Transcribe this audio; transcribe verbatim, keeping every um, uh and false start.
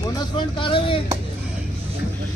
Bonus point Karavi.